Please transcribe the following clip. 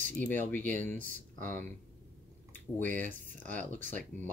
This email begins with, it looks like